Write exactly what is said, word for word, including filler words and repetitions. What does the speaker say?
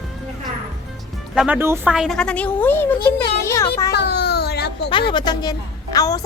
เรามาดูไฟนะคะ ตอนนี้อุ้ยมันเป็นแบบนี้เหรอไฟ เปิดแล้วปก ไม่เปิดตอนเย็น เอา